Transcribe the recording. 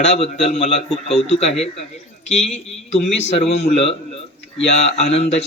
झाडाबद्दल मला खूप कौतुक आहे की तुम्ही सर्व मुलं या आनंदाच्या.